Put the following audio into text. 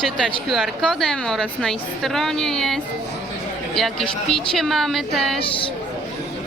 Czytać QR kodem oraz na ich stronie jest. Jakieś picie mamy też.